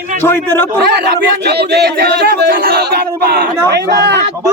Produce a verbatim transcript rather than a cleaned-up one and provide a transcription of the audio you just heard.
শহীদদের রক্ত।